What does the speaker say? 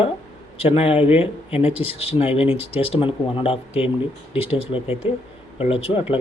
Chennai highway NH 16 highway నుంచి just మనకు 1.5 km డిస్టెన్స్లోకి అయితే వెళ్ళొచ్చు. అట్లాగే.